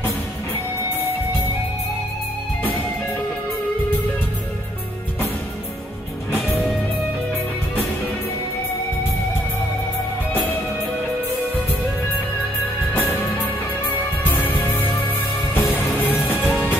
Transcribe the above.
(no speech)